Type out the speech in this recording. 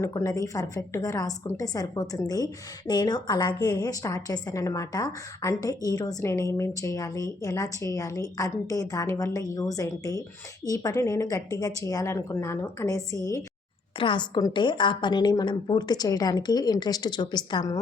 అనుకున్నది పర్ఫెక్ట్గా రాసుకుంటే సరిపోతుంది. నేను అలాగే స్టార్ట్ చేశానన్నమాట. అంటే ఈరోజు నేను ఏమేమి చేయాలి, ఎలా చేయాలి, అంటే దానివల్ల యూజ్ ఏంటి, ఈ పని నేను గట్టిగా చేయాలనుకున్నాను అనేసి రాసుకుంటే ఆ పనిని మనం పూర్తి చేయడానికి ఇంట్రెస్ట్ చూపిస్తాము.